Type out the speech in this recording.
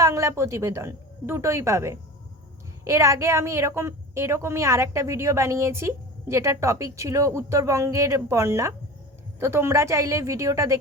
বাংলা প্রতিবেদন দুটোই পাবে। এর আগে আমি এরকমই আর একটা ভিডিও বানিয়েছি, যেটার টপিক ছিল উত্তরবঙ্গের বন্যা। তো তোমরা চাইলে ভিডিওটা।